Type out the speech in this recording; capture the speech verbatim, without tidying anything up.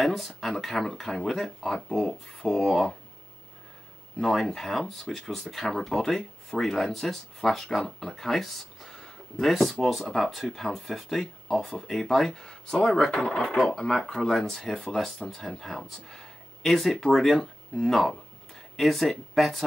Lens and the camera that came with it I bought for nine pounds, which was the camera body, three lenses, flash gun and a case. This was about two pounds fifty off of eBay, so I reckon I've got a macro lens here for less than ten pounds. Is it brilliant? No. Is it better?